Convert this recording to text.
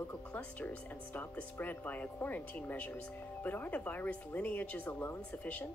Local clusters and stop the spread via quarantine measures. But are the virus lineages alone sufficient?